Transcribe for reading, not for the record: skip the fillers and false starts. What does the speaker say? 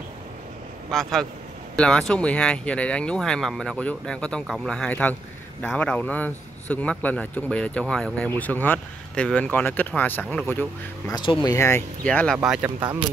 Ba thân. Là mã số 12, giờ này đang nhú hai mầm rồi nè cô chú, đang có tổng cộng là hai thân. Đã bắt đầu nó sưng mắt lên là chuẩn bị là cho hoa vào ngay mùa xuân hết. Thì vì bên con đã kích hoa sẵn rồi cô chú. Mã số 12 giá là 380.